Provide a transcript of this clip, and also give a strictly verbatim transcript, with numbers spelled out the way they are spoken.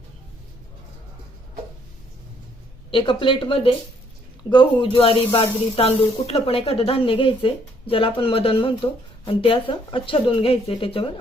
एका प्लेटमध्ये गहू, ज्वारी, बाजरी, तांदूळ कुठलं पण एखादं धान्य घ्यायचे, ज्याला आपण मदन म्हणतो, आणि ते असं आच्छादून घ्यायचे त्याच्यावर.